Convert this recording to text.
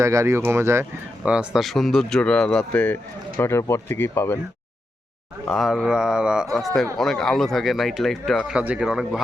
গাড়িও কমে যায়, রাস্তার সৌন্দর্যটা রাতে 9টার পর থেকেই পাবেন। আর রাস্তায় অনেক আলো থাকে, নাইট লাইফটা সাজেকের অনেক।